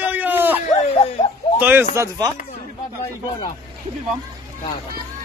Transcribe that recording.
To jest za dwa? Chyba dla Igora. Przegrywam. Tak.